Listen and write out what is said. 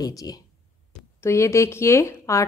लीजिए। तो ये देखिए 8